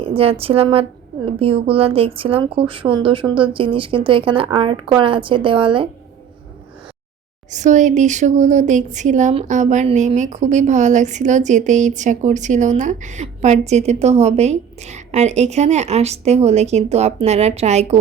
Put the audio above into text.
যাচ্ছিলাম আর ভিউগুলো দেখছিলাম। খুব সুন্দর সুন্দর জিনিস কিন্তু এখানে আর্ট করা আছে দেওয়ালে। সো এই দৃশ্যগুলো দেখছিলাম, আবার নেমে খুবই ভালো লাগছিল, যেতে ইচ্ছা করছিল না, বাট যেতে তো হবেই। আর এখানে আসতে হলে কিন্তু আপনারা ট্রাই।